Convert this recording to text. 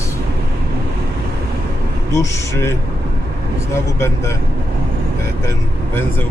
Dłuższy. Znowu będę ten węzeł.